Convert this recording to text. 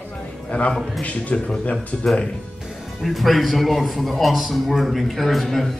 And I'm appreciative of them today. We praise the Lord for the awesome word of encouragement.